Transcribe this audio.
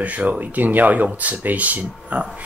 的时候，一定要用慈悲心啊。